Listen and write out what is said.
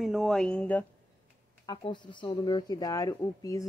Terminou ainda a construção do meu orquidário, o piso